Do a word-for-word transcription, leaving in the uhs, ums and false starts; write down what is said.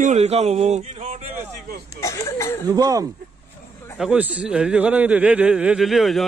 কাম হ'ব। ৰূপম, একো হেৰি দেখা নাই, কিন্তু ৰেড ৰেড দিলেই হৈ যায়।